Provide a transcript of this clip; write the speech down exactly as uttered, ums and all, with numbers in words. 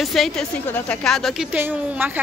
sessenta e cinco no atacado. Aqui tem um macarrão.